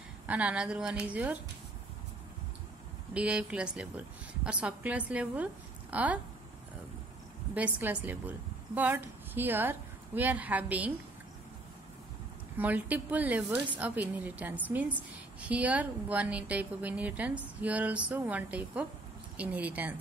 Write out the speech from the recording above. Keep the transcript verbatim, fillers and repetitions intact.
and another one is your derived class level or subclass level or base class level. But here we are having multiple levels of inheritance, means here one type of inheritance, here also one type of inheritance.